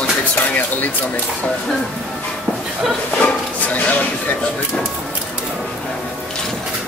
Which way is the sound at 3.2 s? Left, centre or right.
Left.